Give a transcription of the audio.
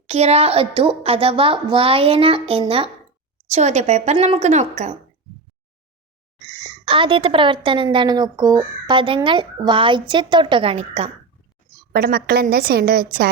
ഖിറാഅത്തു അഥവാ വായന എന്ന ചോദ്യപേപ്പർ നമുക്ക് നോക്കാം. ആദ്യത്തെ പ്രവർത്തനം എന്താണ് നോക്കൂ. പദങ്ങൾ വായിച്ച് തൊട്ട് കാണിക്കാം. ഇവിടെ മക്കൾ എന്താ ചെയ്യേണ്ടത് വെച്ചാൽ,